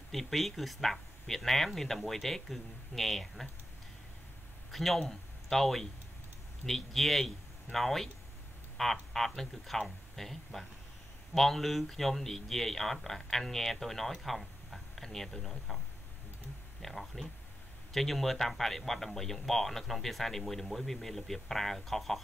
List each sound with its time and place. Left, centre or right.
0.1 s speech: centre
4.6 s speech: centre
16.8 s speech: centre